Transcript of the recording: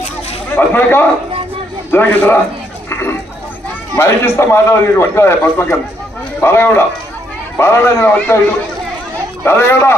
పద్మక జరిగిద్దరా mic ఇస్తా మాట్లాడి పట్టుకా పద్మకన్ బాలగౌడ బాలగౌడ వచ్చా ఇటు బాలగౌడ.